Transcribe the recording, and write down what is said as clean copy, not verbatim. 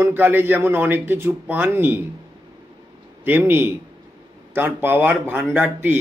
জীবনকালে যেমন অনেক কিছু পাননি, তেমনি তার পাওয়ার ভাণ্ডারটি।